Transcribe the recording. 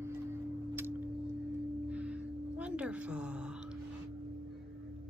Wonderful.